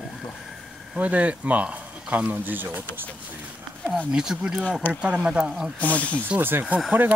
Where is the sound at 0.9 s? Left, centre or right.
Right.